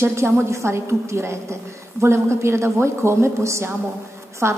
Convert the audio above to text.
Cerchiamo di fare tutti rete. Volevo capire da voi come possiamo farlo.